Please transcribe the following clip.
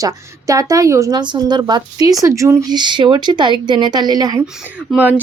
त्या त्या योजनांसंदर्भात 30 जून ही शेवटची तारीख देण्यात आलेली आहे. म्हणजे.